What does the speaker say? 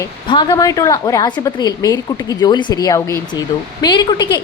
ഭാഗമായിട്ടുള്ള ഒരാശുപത്രിയിൽ മേരിക്കുട്ടിക്ക് ജോലി ശരിയാവുകയും ചെയ്തു. മേരിക്കുട്ടിക്ക്